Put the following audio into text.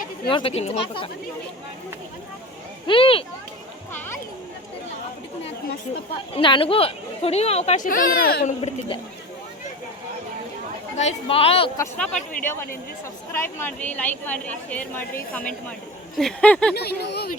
ನೋಡ್ಬೇಕು ಇನ್ನು ಹೋಗ್ಬೇಕ. ನನಗೂ ಕುಡಿಯೋ ಅವಕಾಶ ಇತ್ತಂದ್ರೆ ಕುಣಿದ್ ಬಿಡ್ತಿದ್ದೆ. ಗೈಸ್, ಭಾಳ ಕಷ್ಟಪಟ್ಟು ವಿಡಿಯೋ ಮಾಡೀನ್ರಿ. ಸಬ್ಸ್ಕ್ರೈಬ್ ಮಾಡ್ರಿ, ಲೈಕ್ ಮಾಡ್ರಿ, ಶೇರ್ ಮಾಡ್ರಿ, ಕಮೆಂಟ್ ಮಾಡ್ರಿ. ಇನ್ನು.